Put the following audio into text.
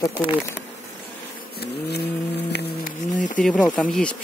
Такой вот. Ну, я перебрал, там есть.